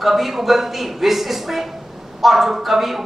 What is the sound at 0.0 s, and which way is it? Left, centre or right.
A woman's voice, centre.